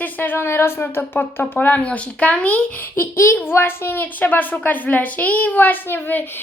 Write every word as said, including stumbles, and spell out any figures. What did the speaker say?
Że one rosną to pod topolami, osikami i ich właśnie nie trzeba szukać w lesie. I właśnie w